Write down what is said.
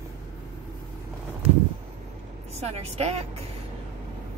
Center stack.